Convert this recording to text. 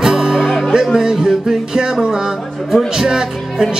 It may have been Camelot for Jack and